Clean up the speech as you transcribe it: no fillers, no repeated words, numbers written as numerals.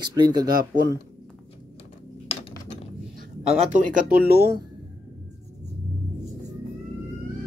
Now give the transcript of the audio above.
Explain kagahapon. Ang atong ikatulo.